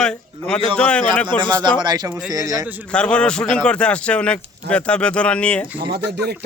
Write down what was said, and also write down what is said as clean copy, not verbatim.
আমাদের জয় অনেক অসুস্থ, তারপরে শুটিং করতে আসছে অনেক ব্যথা বেদনা নিয়ে। আমাদের।